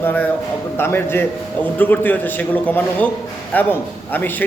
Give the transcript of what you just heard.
মানে দামের যে ঊর্ধ্বগতি হয়েছে সেগুলো কমানো হোক এবং আমি সেই।